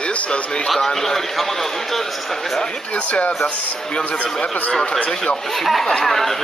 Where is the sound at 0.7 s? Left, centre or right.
Centre.